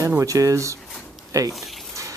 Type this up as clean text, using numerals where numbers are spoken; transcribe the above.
Which is 8.